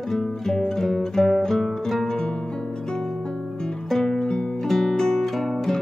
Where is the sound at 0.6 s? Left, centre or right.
Centre.